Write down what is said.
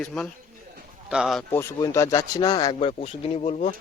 মাল। তা পরশু পর্যন্ত আর যাচ্ছি না, একবারে পরশু দিনই বলবো।